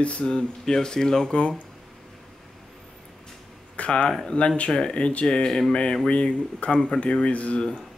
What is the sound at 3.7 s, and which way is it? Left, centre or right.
Speech, left.